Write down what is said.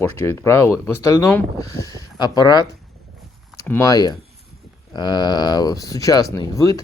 Пошті відправили. В остальному апарат має сучасний вид.